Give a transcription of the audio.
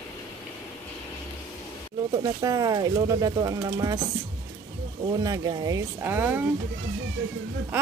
Luto na ta. Ilunod na to ang lamas. Una guys, ang